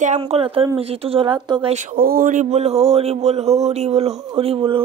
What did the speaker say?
এতিয়া অংকলহঁতৰ মেজিটো জ্বলাওঁ। তো গাইছ, হৰি বল, হৰি বল, হৰি বল, হৰি বল।